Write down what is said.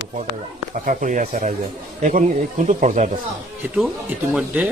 ওপৰত আশা কৰি আছে ৰাইজে, এইখন কোনটো পৰ্যায়ত আছে? সেইটো ইতিমধ্যে।